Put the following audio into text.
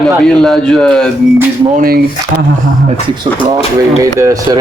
In a village this morning at 6 o'clock they made a